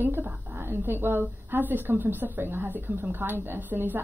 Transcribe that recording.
Think about that and think, well, has this come from suffering or has it come from kindness? And is that